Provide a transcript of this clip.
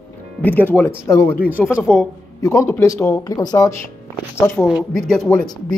Bitget Wallet. That's what we're doing. So first of all, you come to Play Store, click on search, search for Bitget Wallet,